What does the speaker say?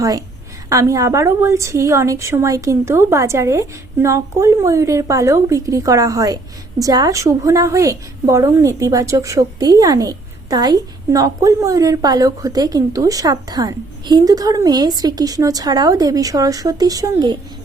হয়। আমি আবারও বলছি, অনেক সময় কিন্তু বাজারে নকল ময়ূরের পালক বিক্রি করা হয়, যা শুভ না হয়ে বরং নেতিবাচক শক্তিই আনে। তাই নকল ময়ূরের পালক হতে কিন্তু সাবধান। হিন্দু ধর্মে শ্রীকৃষ্ণ ছাড়াও দেবী সরস্বতীর সঙ্গে